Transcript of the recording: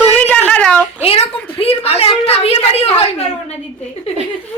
তুমি টাকা দাও। এরকম ফ্রির মালে একটা বিয়ে বাড়িও হয়নি। পারবো না দিতে।